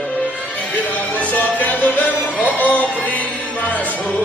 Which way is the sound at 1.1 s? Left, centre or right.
Left.